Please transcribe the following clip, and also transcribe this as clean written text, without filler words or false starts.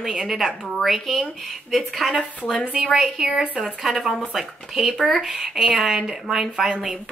Ended up breaking. It's kind of flimsy right here, so it's kind of almost like paper, and mine finally